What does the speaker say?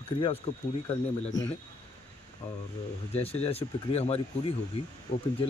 प्रक्रिया उसको पूरी करने में लगे हैं और जैसे जैसे प्रक्रिया हमारी पूरी होगी ओपन जेल।